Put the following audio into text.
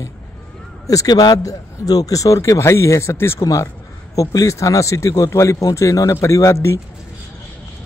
इसके बाद जो किशोर के भाई है सतीश कुमार, वो पुलिस थाना सिटी कोतवाली पहुंचे। इन्होंने परिवाद दी।